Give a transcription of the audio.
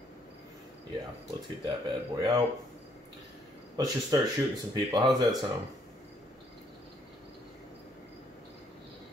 Yeah, let's get that bad boy out. Let's just start shooting some people. How's that sound?